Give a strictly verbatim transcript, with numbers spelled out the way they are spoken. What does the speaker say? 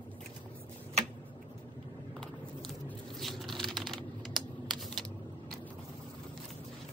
(no speech)